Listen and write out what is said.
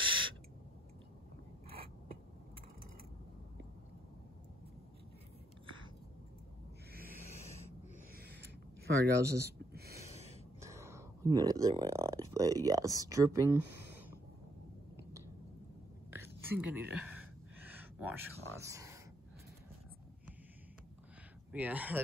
Alright guys, just I'm gonna through my eyes, but yeah, it's dripping. I think I need a washcloth. Yeah.